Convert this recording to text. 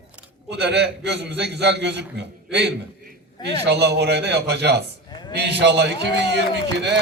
Bu dere gözümüze güzel gözükmüyor, değil mi? İnşallah orayı da yapacağız. İnşallah 2022'de.